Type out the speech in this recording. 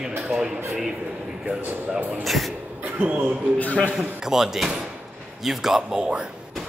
I'm going to call you David because of that one video. Come on, David. Come on, Davey. You've got more.